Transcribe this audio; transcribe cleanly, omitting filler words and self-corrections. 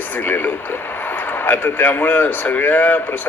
दिलेलं होतं. आता त्यामुळं सगळ्या प्रसार.